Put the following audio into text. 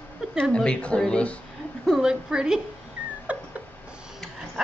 And be clueless. Look pretty.